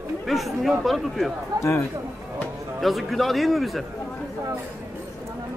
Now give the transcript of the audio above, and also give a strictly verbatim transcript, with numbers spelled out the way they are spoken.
beş yüz milyon para tutuyor. Evet. Yazık, günah değil mi bize?